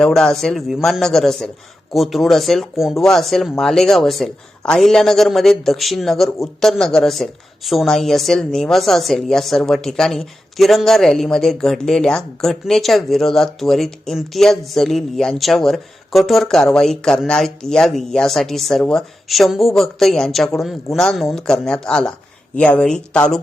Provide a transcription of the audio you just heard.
येरवडा असेल, विमाननगर असेल, कोथरूड असेल, कोंढवा असेल, मालेगाव असेल, अहिल्यानगरमध्ये दक्षिण नगर, उत्तर नगर असेल, सोनाई असेल, नेवासा असेल, या सर्व ठिकाणी तिरंगा रॅलीमध्ये घडलेल्या घटनेच्या विरोधात त्वरित इम्तियाज जलील यांच्यावर कठोर कारवाई करण्यात यावी यासाठी सर्व शंभू भक्त यांच्याकडून गुन्हा नोंद करण्यात आला. यावेळी तालुका.